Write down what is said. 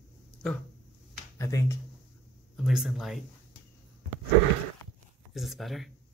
Oh, I think I'm losing light. Is this better?